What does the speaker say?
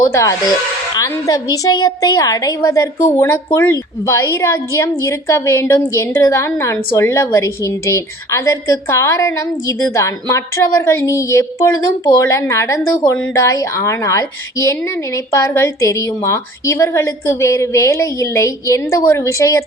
போதாது. அந்த விஷயத்தை அடைவதற்கு உனக்குள் வைராக்கியம் இருக்க வேண்டும் என்றுதான் நான் சொல்ல வருகின்றேன். அதற்கு காரணம் இதுதான். மற்றவர்கள் நீ எப்பொழுதும் போல நடந்து கொண்டாய் ஆனால் என்ன நினைப்பார்கள் தெரியுமா? இவர்களுக்கு வேறு வேலை இல்லை, எந்த ஒரு விஷயத்தையும்.